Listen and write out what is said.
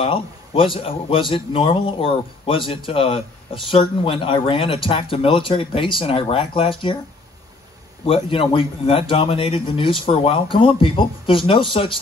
Was it normal or was it certain when Iran attacked a military base in Iraq last year? Well, you know, that dominated the news for a while. Come on, people. There's no such